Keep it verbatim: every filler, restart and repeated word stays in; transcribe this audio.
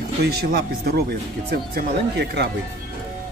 То є ще лапи здорові такі. Це, це маленькі, як краби.